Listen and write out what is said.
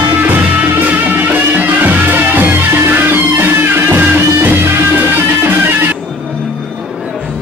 (no speech)